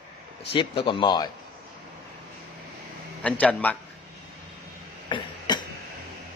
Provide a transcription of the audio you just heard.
Ship nó còn mỏi. Anh Trần Mạnh.